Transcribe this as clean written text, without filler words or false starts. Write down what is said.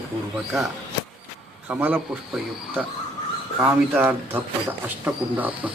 పూర్వక కమల పుష్పయుక్త కామితార్థప్రద అష్టకుండాత్మక.